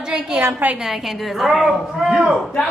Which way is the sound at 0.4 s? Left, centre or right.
Right.